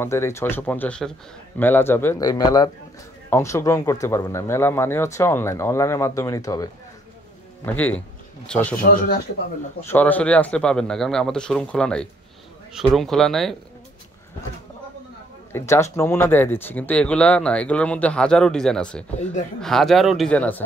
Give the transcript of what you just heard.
আমাদের এই 650-এর মেলা যাবে, এই মেলা অংশগ্রহণ করতে পারবেন না। মেলা মানে হচ্ছে অনলাইন, অনলাইনের মাধ্যমে নিতে হবে নাকি? 650 সরাসরি আসলে পাবেন না, কারণ আমাদের শোরুম খোলা নাই, শোরুম খোলা নাই। জাস্ট নমুনা দেয়া দিচ্ছি, কিন্তু এগুলা না, এগুলোর মধ্যে হাজারো ডিজাইন আছে, হাজারো ডিজাইন আছে।